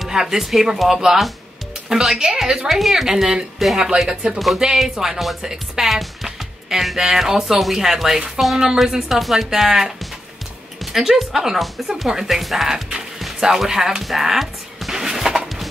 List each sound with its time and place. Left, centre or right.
0.1 s speech: centre
3.5 s speech: centre
4.1 s speech: centre
14.0 s music: centre